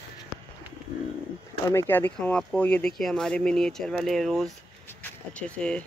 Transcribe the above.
और मैं क्या दिखाऊं आपको, ये देखिए हमारे मिनिएचर वाले रोज़ अच्छे से।